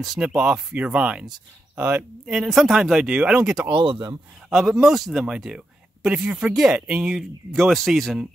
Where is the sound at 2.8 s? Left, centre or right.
Centre.